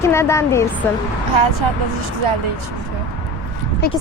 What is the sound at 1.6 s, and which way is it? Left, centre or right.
Speech, right.